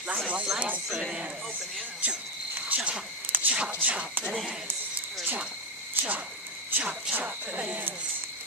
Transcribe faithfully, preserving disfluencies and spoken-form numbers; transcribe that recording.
Slice, slice bananas. Oh, banana. Chop, chop, chop, chop bananas. Chop, chop, chop, chop bananas.